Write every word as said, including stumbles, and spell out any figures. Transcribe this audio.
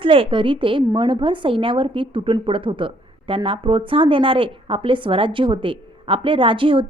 तरी ते मनभर सैन्यावरती तुटून पडत होतं. त्यांना प्रोत्साहन देणारे आपले स्वराज्य होते, आपले राजे होते.